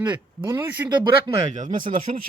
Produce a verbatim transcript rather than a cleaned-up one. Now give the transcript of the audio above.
Şimdi bunun için de bırakmayacağız. Mesela şunu.